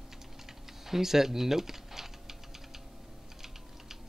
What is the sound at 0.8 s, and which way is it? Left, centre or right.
Speech, centre.